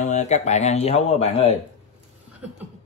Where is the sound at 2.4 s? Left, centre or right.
Centre.